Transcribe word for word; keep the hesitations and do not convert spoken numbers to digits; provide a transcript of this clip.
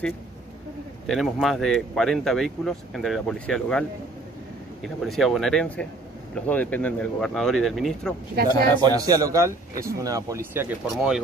Sí. Tenemos más de cuarenta vehículos entre la policía local y la policía bonaerense. Los dos dependen del gobernador y del ministro. La, la policía local es una policía que formó el